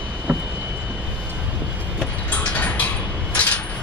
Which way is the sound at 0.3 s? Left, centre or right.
Right.